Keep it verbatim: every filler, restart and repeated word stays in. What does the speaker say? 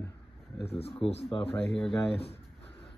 This is cool stuff right here, guys.